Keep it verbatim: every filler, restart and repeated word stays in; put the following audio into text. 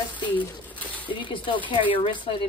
Let's see if you can still carry a wristlet.